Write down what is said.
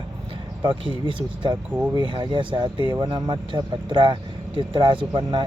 pakkhi visuddhacakkhū, vehāyasā te vanamajjhapattā, citrā supaṇṇā